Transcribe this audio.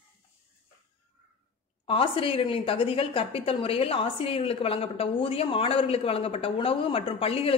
ஆசிரியர்களின் தகுதிகள், கற்பித்தல் முறைகள், ஆசிரியர்களுக்கு வழங்கப்பட்ட ஊதியம், மாணவர்களுக்கு வழங்கப்பட்ட உணவு மற்றும் பள்ளிகளுக்கு.